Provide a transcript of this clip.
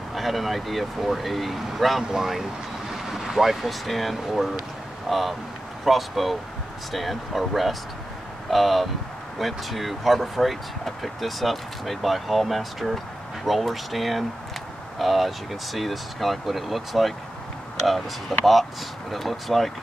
I had an idea for a ground blind rifle stand or crossbow stand or rest. Went to Harbor Freight. I picked this up, made by Haulmaster roller stand. As you can see, this is kind of like what it looks like. This is the box, what it looks like.